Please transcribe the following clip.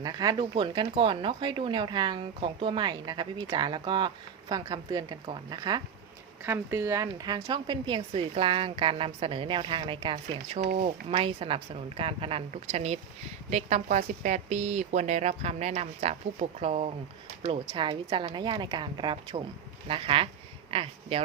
นะคะ ดูผลกันก่อนเนาะค่อยดูแนวทางของตัวใหม่นะคะพี่ๆจ๋าแล้วก็ฟังคำเตือนกันก่อนนะคะ คำเตือนทางช่องเป็นเพียงสื่อกลางการนำเสนอแนวทางในการเสี่ยงโชค ไม่สนับสนุนการพนันทุกชนิด เด็กต่ำกว่า 18 ปี ควรได้รับคำแนะนำจากผู้ปกครอง โปรดใช้วิจารณญาณในการรับชมนะคะอ่ะเดี๋ยว